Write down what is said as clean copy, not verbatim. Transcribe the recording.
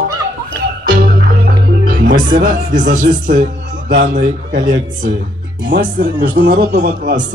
Мастера-визажисты данной коллекции. Мастер международного класса.